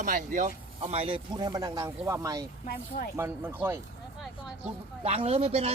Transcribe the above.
เอาใหม่เดี๋ยวเอาใหม่เลยพูดให้มันดังๆเพราะว่าไมค์ ไม่ค่อย มันค่อย พูดดังเลยไม่เป็นไร